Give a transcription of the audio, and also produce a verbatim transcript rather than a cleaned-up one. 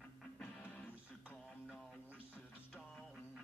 We sit calm now, we sit down.